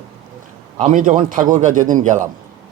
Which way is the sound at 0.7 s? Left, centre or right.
Right.